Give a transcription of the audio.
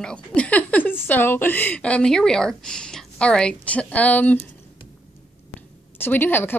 Know. So here we are. All right. So we do have a couple.